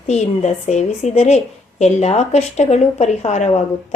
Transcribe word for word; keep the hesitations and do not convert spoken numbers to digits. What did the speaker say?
ಭಕ್ತಿಯಿಂದ ಸೇವಿಸಿದರೆ ಎಲ್ಲ ಕಷ್ಟಗಳು ಪರಿಹಾರವಾಗುತ್ತವೆ.